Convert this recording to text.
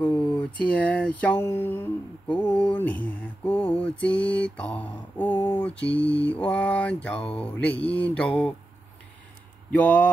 Kuv txiaj xyoob kuv niam kuv txiv tom ub tsis ua ncaus li nraug, yuav.